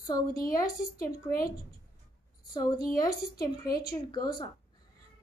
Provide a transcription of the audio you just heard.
So the Earth's temperature goes up.